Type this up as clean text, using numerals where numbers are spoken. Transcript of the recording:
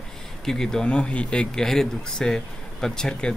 क्योंकि दोनों ही एक गहरे दुख से पतझड़ के।